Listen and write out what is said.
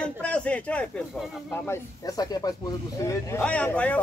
Presente, olha, pessoal. Rapaz, mas essa aqui é pra esposa do seu Edilson. Olha, rapaz, eu